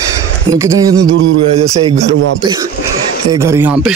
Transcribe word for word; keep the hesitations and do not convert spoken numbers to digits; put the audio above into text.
वो कितने कितने दूर दूर गए, जैसे एक घर वहाँ पे, एक घर यहाँ पे।